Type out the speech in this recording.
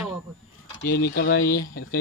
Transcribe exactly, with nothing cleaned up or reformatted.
ये निकल रहा है, ये इसका।